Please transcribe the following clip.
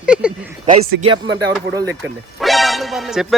Guys సిగ్గేస్తుందంటే ఎవరు ఫోటోలు తెక్కండి. చెప్పే.